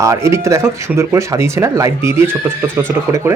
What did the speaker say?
আর এদিকটা দেখো কি সুন্দর করে সাজিয়েছে না, লাইট দিয়ে দিয়ে ছোট ছোট ছোট ছোট করে করে।